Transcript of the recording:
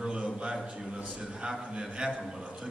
Her love back to you. And I said, how can that happen? But I took